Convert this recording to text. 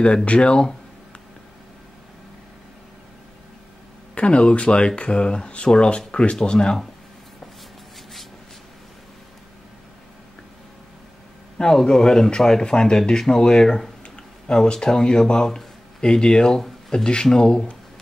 That gel kind of looks like Swarovski crystals now. Now I'll go ahead and try to find the additional layer I was telling you about, ADL, additional.